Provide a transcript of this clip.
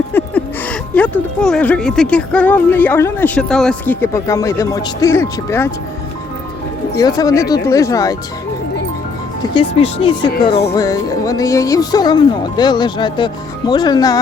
Я тут полежу, і таких коров я вже насчитала скільки, поки ми йдемо, 4 чи 5. І оце вони тут лежать. Такі смішні ці корови, вони їм все одно, де лежать. То може на